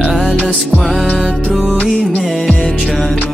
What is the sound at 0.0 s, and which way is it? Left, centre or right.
Music, centre.